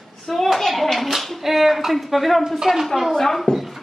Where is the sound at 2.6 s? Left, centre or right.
Centre.